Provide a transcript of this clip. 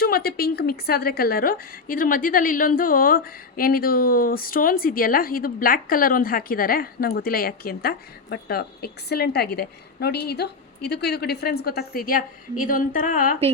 ಮತ್ತು pink mix ಆದರೆ colour. ಇದ್ರ ಮಧ್ಯದಲ್ಲಿ ಇಲ್ಲೊಂದು ಏನಿದು ಸ್ಟೋನ್ಸ್ ಇದೆಯಲ್ಲ, ಇದು ಬ್ಲ್ಯಾಕ್ ಕಲರ್ ಒಂದು ಹಾಕಿದ್ದಾರೆ. ನಂಗೆ ಗೊತ್ತಿಲ್ಲ ಯಾಕೆ ಅಂತ, ಬಟ್ ಎಕ್ಸಲೆಂಟ್ ಆಗಿದೆ ನೋಡಿ ಇದು. ಇದಕ್ಕೂ ಇದಕ್ಕೂ ಡಿಫ್ರೆನ್ಸ್ ಗೊತ್ತಾಗ್ತಿದೆಯಾ? ಇದೊಂಥರ.